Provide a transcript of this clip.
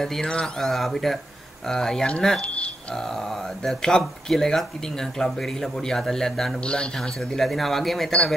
තියෙනවා අපිට යන්න the club කියලා එකක්. ඉතින් ක්ලබ් එකට ගිහිල්ලා පොඩි ආතල්ලයක් දාන්න පුළුවන් chance එක දීලා දෙනවා. වගේම එතන.